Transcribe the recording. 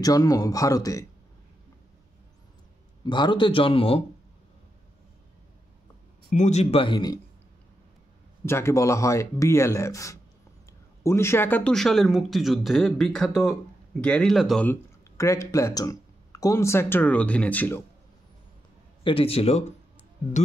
জন্ম ভারতে। ভারতে জন্ম মুজিব বাহিনী, যাকে বলা হয় বিএলএফ। 1971 সালের মুক্তিযুদ্ধে বিখ্যাত গেরিলা দল ক্র্যাক প্ল্যাটুন কোন সেক্টরের অধীনে ছিল? এটি ছিল।